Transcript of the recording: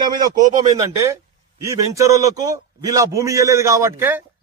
మీద కోపం ఏంటంటే ఈ వెంచరోళ్లకు వీళ్ళ భూమి ఇయ్యలేదు కాబట్టే.